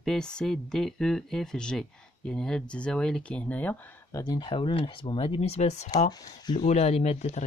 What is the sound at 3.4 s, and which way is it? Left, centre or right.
Speech, left.